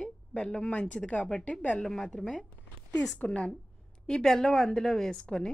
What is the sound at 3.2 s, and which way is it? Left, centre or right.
Speech, left.